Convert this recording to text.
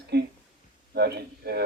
Значить,